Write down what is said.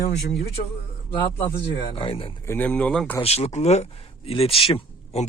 Gibi çok rahatlatıcı yani. Aynen. Önemli olan karşılıklı iletişim.